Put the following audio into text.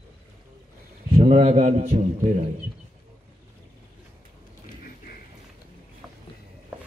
Շնորհակալութիւն, Տէր հայր։